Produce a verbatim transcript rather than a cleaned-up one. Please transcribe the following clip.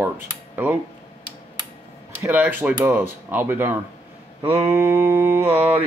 Works. Hello? It actually does. I'll be darned. Hello, audio.